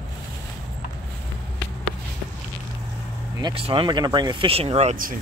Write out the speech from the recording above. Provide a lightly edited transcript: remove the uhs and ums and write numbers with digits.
Next time we're going to bring the fishing rods in